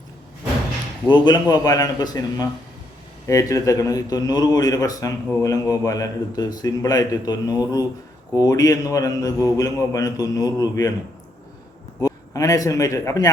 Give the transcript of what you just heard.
ഗോകുലം ഗോപാലാണ് ഇപ്പോൾ സിനിമ ഏറ്റെടുത്തേക്കണത്. 90 കോടിയുടെ പ്രശ്നം ഗോകുലം ഗോപാലൻ എടുത്ത് സിമ്പിളായിട്ട് 90 കോടി എന്ന് പറയുന്നത് ഗോകുലം ഗോപാലന് 90 രൂപയാണ്. അങ്ങനെ സിനിമ ഏറ്റെടുത്ത്. അപ്പം.